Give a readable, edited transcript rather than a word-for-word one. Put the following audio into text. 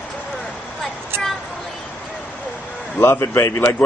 Like Love it, baby. Like.